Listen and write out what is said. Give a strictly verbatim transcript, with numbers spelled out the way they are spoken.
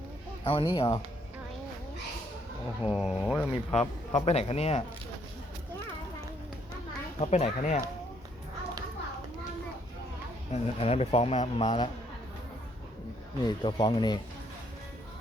เอาอันนี้เหรอ โอ้โหยังมีพับพับไปไหนคะเนี่ย พับไปไหนคะเนี่ย อันอันนั้นไปฟ้องมามาแล้ว นี่ตัวฟ้องอยู่นี่